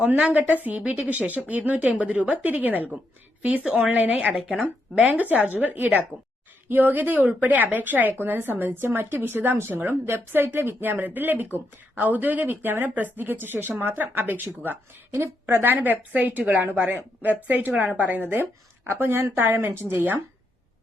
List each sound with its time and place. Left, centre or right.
0.3 s a woman's voice: right
18.9 s a woman's voice: right